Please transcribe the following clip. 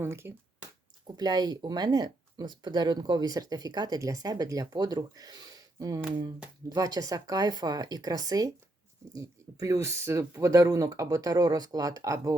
Купляй у мене подарункові сертифікати для себе, для подруг. 2 часа кайфа і краси, плюс подарунок або таро розклад, або.